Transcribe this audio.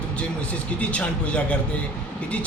तुमची मिसेस किती छान पूजा करते, किती.